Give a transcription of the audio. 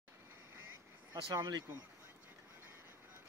अस्सलाम वालेकुम।